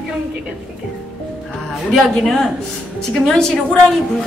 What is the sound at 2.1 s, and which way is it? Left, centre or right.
A woman's voice, centre.